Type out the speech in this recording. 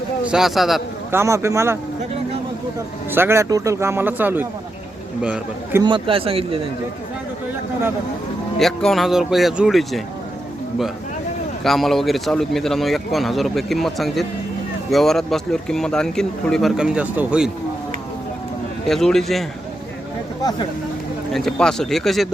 सहा सहा दात. कामा पे मला सगळ्या टोटल कामाला चालू आहेत. बरं बरं किंमत काय सांगितली त्यांची? 51,000 रुपये या जोडीचे. बरं, कामाला वगैरे चालू आहेत मित्रांनो. 51,000 रुपये किंमत सांगतात. व्यवहारात बसल्यावर किंमत आणखीन थोडीफार कमी जास्त होईल. या जोडीचे? यांचे 65. हे कसे आहेत?